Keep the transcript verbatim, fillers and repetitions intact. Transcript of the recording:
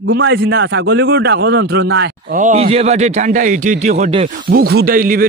ঘুমাইছি না, ছাগলীগুর ডাকো যন্ত্রণায়। ই যে বাটে ঠান্ডা হিটি হিটি করতে বুক ফুটাই লিবে।